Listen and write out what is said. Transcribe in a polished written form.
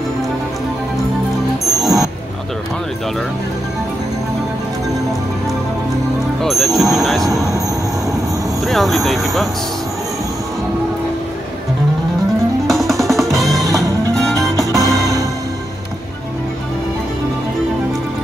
Another $100. Oh, that should be nice one. 380 bucks.